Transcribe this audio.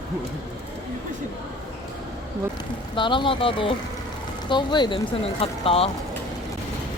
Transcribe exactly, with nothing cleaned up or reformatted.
뭐, 나라마다도 서브웨이 냄새는 같다.